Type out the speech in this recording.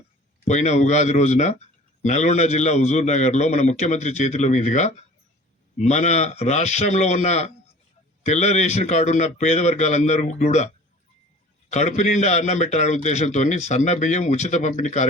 పోయిన ఉగాది రోజున నల్గొండ జిల్లా హుజూర్ నగర్లో మన ముఖ్యమంత్రి చేతుల మీదుగా మన రాష్ట్రంలో ఉన్న తెల్ల రేషన్ కార్డు ఉన్న పేద వర్గాలందరూ కూడా కడుపు నిండా అన్నం పెట్టాలనే ఉద్దేశంతో సన్న బియ్యం ఉచిత పంపిణీ.